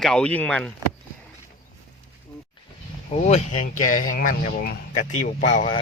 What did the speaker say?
เก่ายิ่งมัน โอ้ยแหงแก่แหงมันครับผมกะทิบกเปล่าครับ